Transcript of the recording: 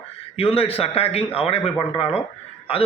Even it's attacking, அவனே போய் பண்ணுறானோ அது.